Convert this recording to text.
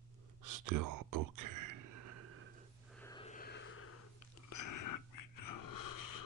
Still okay. Let me just.